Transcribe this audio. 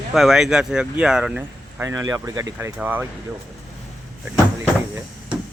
ભાઈ, વાગ્યા છે 11 અને ફાઇનલી આપણી ગાડી ખાલી થવા આવી ગઈ. જો, ગાડી ખાલી થઈ છે.